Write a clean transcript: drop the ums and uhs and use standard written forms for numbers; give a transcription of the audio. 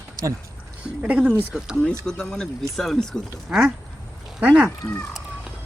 এটা কিন্তু মিস করতাম। মিস করতাম মানে বিশাল মিস করতাম। হ্যাঁ, তাই না?